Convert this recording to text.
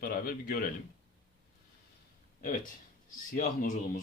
Beraber bir görelim. Evet, siyah nozulumuz.